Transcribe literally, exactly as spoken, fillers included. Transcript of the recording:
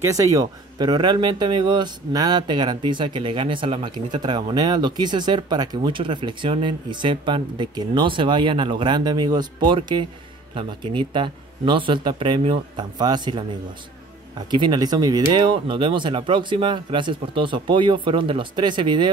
Qué sé yo. Pero realmente, amigos, nada te garantiza que le ganes a la maquinita tragamonedas. Lo quise hacer para que muchos reflexionen y sepan de que no se vayan a lo grande, amigos, porque la maquinita no suelta premio tan fácil, amigos. Aquí finalizo mi video, nos vemos en la próxima. Gracias por todo su apoyo, fueron de los trece videos.